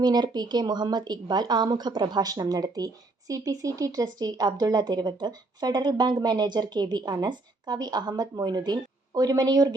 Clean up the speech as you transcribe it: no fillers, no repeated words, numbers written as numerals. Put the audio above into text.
Convener PK Muhammad Iqbal ആമുഖ പ്രഭാഷണം നടത്തി. CPCT trustee Abdulla Theruvath, federal bank manager KB Anas, കവി അഹമ്മദ് മൊയ്നുദ്ദീൻ, ഒരുമനയൂർ.